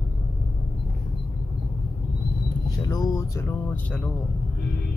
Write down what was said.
चलो चलो चलो।